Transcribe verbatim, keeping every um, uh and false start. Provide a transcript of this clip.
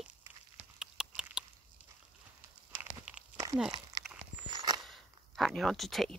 Nej. Han har inte tid.